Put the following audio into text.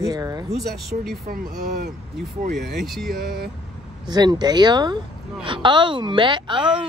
Who's that shorty from Euphoria? Ain't she Zendaya? No. Oh, Matt. Oh.